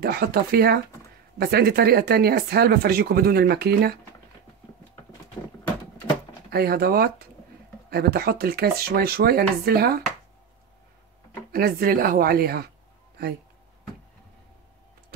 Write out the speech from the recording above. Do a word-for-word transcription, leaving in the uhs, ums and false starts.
بدي احطها فيها، بس عندي طريقة تانية أسهل بفرجيكم بدون الماكينة. هاي هضوات، هاي بدي أحط الكاس شوي شوي، انزلها، انزل القهوة عليها. هاي.